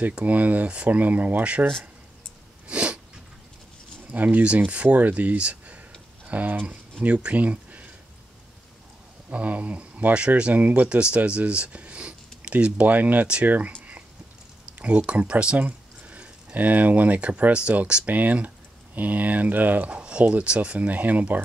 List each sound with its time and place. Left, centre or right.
0.2 s speech: right
2.7 s sneeze: right
4.1 s speech: right
9.3 s speech: right
14.8 s speech: right
18.0 s speech: right
19.9 s speech: right